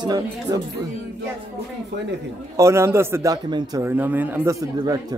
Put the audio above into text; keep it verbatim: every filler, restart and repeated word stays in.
You know, no, Looking for anything? oh no, I'm just a documenter, you know what I mean? I'm just a director.